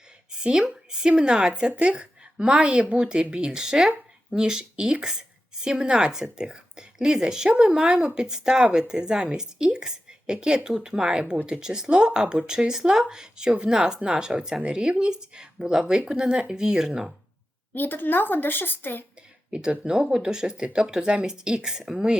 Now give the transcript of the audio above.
7 сімнадцятих має бути більше, ніж х сімнадцятих. Ліза, що ми маємо підставити замість х, яке тут має бути число або числа, щоб в нас наша оця нерівність була виконана вірно? Від 1 до 6. Від 1 до 6. Тобто замість х ми